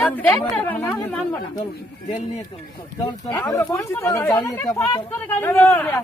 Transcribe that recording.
দেখতে হবে, না হলে মানবো না। চল, জেল নিয়ে চল, চল চল চল। গাড়ি আছে। করে গাড়ি নিয়ে চলে।